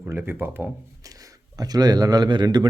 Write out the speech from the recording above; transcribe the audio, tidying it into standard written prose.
உள்ளே போய் பார்ப்போம். ஆக்சுவலாக எல்லா நாளுமே 2 மணி.